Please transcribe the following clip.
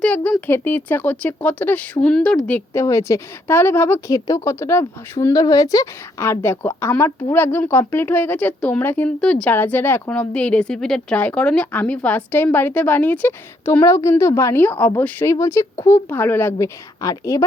একদম খেতে ইচ্ছা করছে, কতটা সুন্দর দেখতে হয়েছে। তাহলে ভাবো খেতেও কতটা সুন্দর হয়েছে। আর দেখো আমার পুরো একদম কমপ্লিট হয়ে গেছে। তোমরা কিন্তু যারা যারা এখন অবধি এই রেসিপিটা ট্রাই করোনি, আমি ফার্স্ট টাইম বাড়িতে বানিয়েছি, তোমরাও কিন্তু বানিয়ে অবশ্যই বলছি খুব ভালো লাগবে। আর এবার।